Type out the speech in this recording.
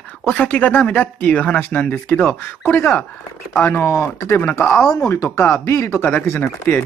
お酒がダメだっていう話なんですけど、これが、例えばなんか泡盛とかビールとかだけじゃなくて、